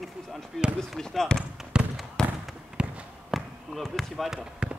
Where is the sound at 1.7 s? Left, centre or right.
Centre.